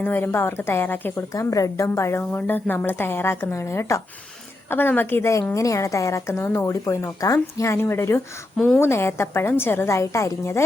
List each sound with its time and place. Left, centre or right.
0.0 s speech: left
1.3 s a woman's voice: left
5.5 s a woman's voice: left
8.5 s a woman's voice: centre
8.8 s a woman's voice: left